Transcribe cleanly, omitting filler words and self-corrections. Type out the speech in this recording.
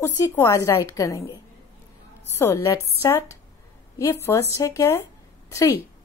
उसी को आज राइट करेंगे। So let's start. ये फर्स्ट है, क्या है? 3।